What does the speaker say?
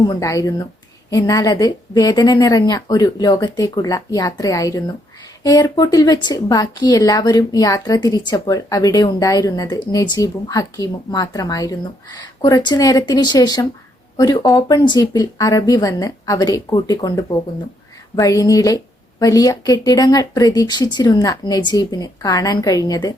ഉണ്ടായിരുന്നു. എന്നാൽ അത് വേദന നിറഞ്ഞ ഒരു ലോകത്തേക്കുള്ള യാത്രയായിരുന്നു. എയർപോർട്ടിൽ വെച്ച് ബാക്കി എല്ലാവരും യാത്ര തിരിച്ചപ്പോൾ അവിടെ ഉണ്ടായിരുന്നത് നജീബും ഹക്കീമും മാത്രമായിരുന്നു. കുറച്ചു നേരത്തിനു ശേഷം ഒരു ഓപ്പൺ ജീപ്പിൽ അറബി വന്ന് അവരെ കൂട്ടിക്കൊണ്ടുപോകുന്നു. വഴിനീളെ വലിയ കെട്ടിടങ്ങൾ പ്രതീക്ഷിച്ചിരുന്ന നജീബിന് കാണാൻ കഴിഞ്ഞത്.